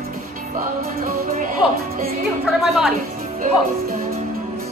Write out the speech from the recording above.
Hook. See, I'm turning my body. Hook.